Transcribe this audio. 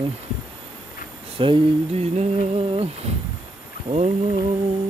Sayyidina wa.